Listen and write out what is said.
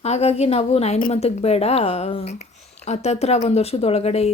ಹಾಗಾಗಿ ನಾವು 9 ಮಂತಿಗೆ ಬೇಡ, ಹತ್ತತ್ರ ಒಂದು ವರ್ಷದ ಒಳಗಡೆ.